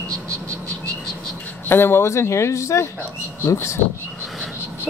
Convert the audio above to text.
And then what was in here, did you say? Luke's.